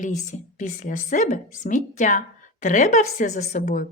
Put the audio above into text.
Лісі після себе сміття. Треба все за собою.